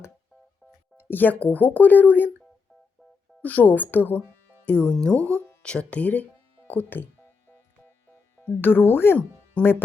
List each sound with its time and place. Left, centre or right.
1.0 s speech: left
3.4 s speech: left
4.6 s speech: left
8.4 s speech: left
9.6 s speech: left